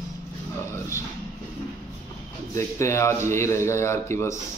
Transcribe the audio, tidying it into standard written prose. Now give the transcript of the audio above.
और देखते हैं आज यही रहेगा यार कि बस।